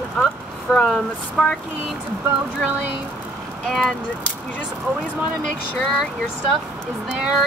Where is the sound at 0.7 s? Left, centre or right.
Centre.